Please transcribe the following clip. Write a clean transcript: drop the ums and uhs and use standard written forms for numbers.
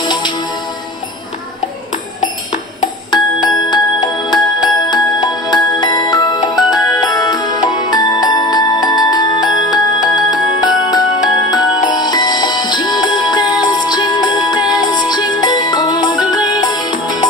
Jingle bells, jingle bells, jingle all the way.